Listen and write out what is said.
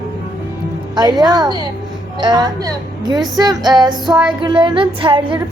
Alo. Efendim. Gülsüm, su aygırlarının terleri.